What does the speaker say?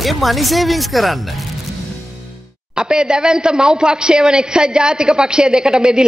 ඒ මනි savings කරන්න. අපේ දැවැන්ත මව් පක්ෂය වන එක්සත් ජාතික පක්ෂය දෙකට බෙදිලා.